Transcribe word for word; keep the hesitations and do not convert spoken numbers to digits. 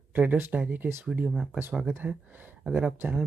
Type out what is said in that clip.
Traders diary के इस video में आपका स्वागत है। अगर आप चैनल।